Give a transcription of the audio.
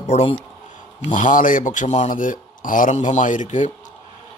Mahalaya பட்சமானது ஆரம்பமாயிருக்கு.